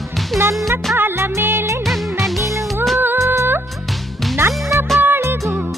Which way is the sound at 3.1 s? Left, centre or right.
Right.